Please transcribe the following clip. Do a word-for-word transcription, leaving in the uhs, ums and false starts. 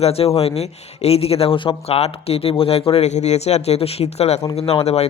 গাছেও হয়নি। এইদিকে দেখো সব কাঠ কেটে বোঝাই করে রেখে দিয়েছে। আর যেহেতু শীতকাল, এখন কিন্তু আমাদের বাড়িতে।